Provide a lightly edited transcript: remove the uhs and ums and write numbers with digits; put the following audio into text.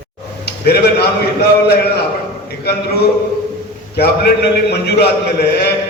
ಬೇರೆ ಬೇರೆ ನಾನು ಎಲ್ಲವೆಲ್ಲ ಹೇಳಲ್ಲ, ಬಟ್ ಯಾಕಂದ್ರು ಕ್ಯಾಬಿನೆಟ್ನಲ್ಲಿ ಮಂಜೂರು ಆದ್ಮೇಲೆ.